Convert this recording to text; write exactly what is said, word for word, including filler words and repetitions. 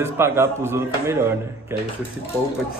Vezes pagar pros outros é melhor, né? Que aí você se poupa de